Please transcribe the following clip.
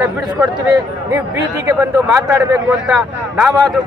ಬಿಡಿಸ್ಕೊಡ್ತೀವಿ, ನೀವು ಬೀದಿಗೆ ಬಂದು ಮಾತಾಡಬೇಕು ಅಂತ ನಾವಾದರೂ.